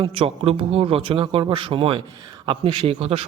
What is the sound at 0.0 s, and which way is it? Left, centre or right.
A man's voice, right.